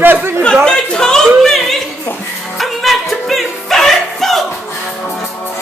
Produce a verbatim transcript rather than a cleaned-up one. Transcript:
But they told me I'm meant to be faithful.